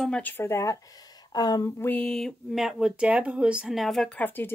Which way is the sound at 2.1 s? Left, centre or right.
Centre.